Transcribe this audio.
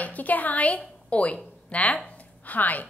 O que que é hi? Oi, né? Hi.